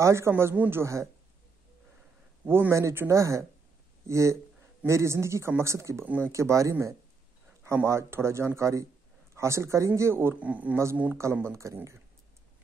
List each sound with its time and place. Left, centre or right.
0.0 s a man's voice: right
2.4 s a man's voice: right
10.3 s speech: centre
11.4 s a man's voice: right